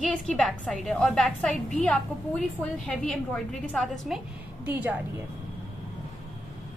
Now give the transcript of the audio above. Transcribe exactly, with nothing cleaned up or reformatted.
ये इसकी back side है और बैक साइड भी आपको पूरी full heavy embroidery के साथ इसमें दी जा रही है।